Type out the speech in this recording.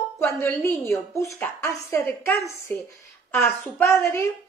Cuando el niño busca acercarse a su padre,